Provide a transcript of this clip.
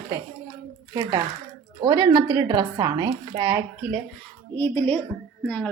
കേട്ടോ. ഒരെണ്ണത്തിൽ ഡ്രസ്സാണേ, ബാക്കിൽ ഇതിൽ ഞങ്ങൾ.